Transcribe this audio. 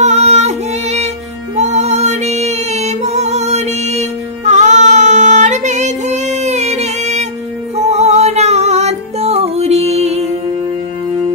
হে মরি মরি আর বেঁধে রে খোনা তরি।